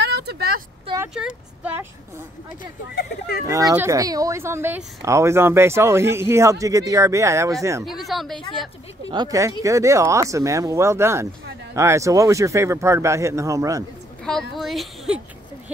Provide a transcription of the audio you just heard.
Shout out to Bass Thatcher. Splash. I can't talk. For just being always on base. Always on base. Oh, he helped you get the RBI. That was him. He was on base, yep. Okay, good deal. Awesome, man. Well, well done. All right, so what was your favorite part about hitting the home run? Probably.